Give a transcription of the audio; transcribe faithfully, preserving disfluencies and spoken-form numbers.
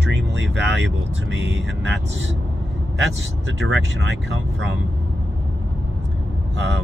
Extremely valuable to me, and that's that's the direction I come from. Um,